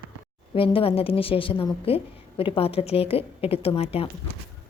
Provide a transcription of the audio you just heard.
വെന്ത് വന്നതിന് ശേഷം നമുക്ക് ഒരു പാത്രത്തിലേക്ക് എടുത്തു മാറ്റാം.